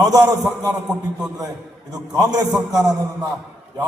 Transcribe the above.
ಯಾವ್ದಾರು ಸರ್ಕಾರ ಕೊಟ್ಟಿತ್ತು ಅಂದ್ರೆ ಇದು ಕಾಂಗ್ರೆಸ್ ಸರ್ಕಾರ ಅನ್ನೋದನ್ನ.